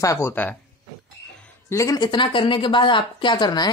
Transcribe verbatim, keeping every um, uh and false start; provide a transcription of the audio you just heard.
Five होता है। लेकिन इतना करने के बाद आपको क्या करना है,